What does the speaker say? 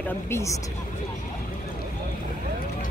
A beast.